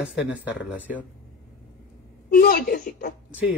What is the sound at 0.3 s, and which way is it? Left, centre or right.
Speech, centre.